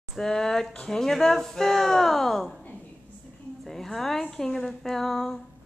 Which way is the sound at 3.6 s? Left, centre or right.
Centre.